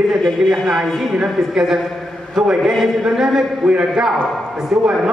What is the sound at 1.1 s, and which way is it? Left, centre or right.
A man's voice, centre.